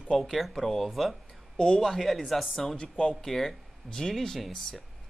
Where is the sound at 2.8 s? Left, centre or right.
Centre.